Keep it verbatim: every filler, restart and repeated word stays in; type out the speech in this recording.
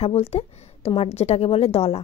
বলতে তোমার যেটাকে বলে দলা।